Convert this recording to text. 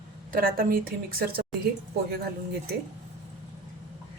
तर आता मी इथे मिक्सरचं हे पोहे घालून घेते.